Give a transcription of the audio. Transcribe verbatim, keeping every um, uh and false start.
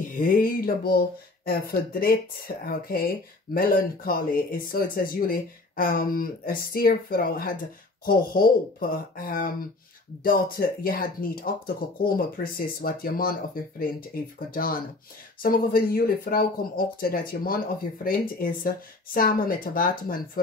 Heleboel uh, verdriet, oké? Melancholy is zoiets als jullie um, een stiervrouw had geholpen um, dat je had niet achtergekomen precies wat je man of je vriend heeft gedaan. Sommige van jullie vrouw komt achter dat je man of je vriend is uh, samen met de waterman.